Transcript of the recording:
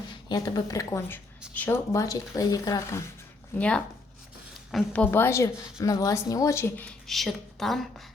Я тебе прикончу. Що бачить леді Кракен? Я побачив на власні очі, що там.